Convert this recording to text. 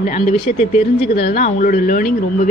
அந்த விஷயத்தை தெரிஞ்சுக்கிறதுல தான் அவங்களோட லேர்னிங் ரொம்பவே.